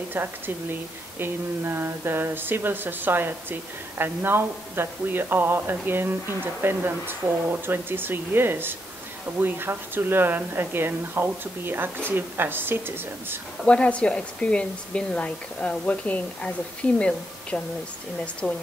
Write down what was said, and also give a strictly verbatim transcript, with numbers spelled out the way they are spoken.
Actively in uh, the civil society, and now that we are again independent for twenty-three years, we have to learn again how to be active as citizens. What has your experience been like uh, working as a female journalist in Estonia?